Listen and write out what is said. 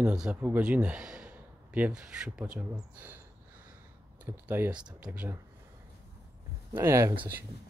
Minut, za pół godziny pierwszy pociąg od tutaj jestem, także no nie wiem, co się.